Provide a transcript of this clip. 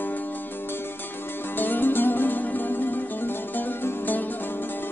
(no speech)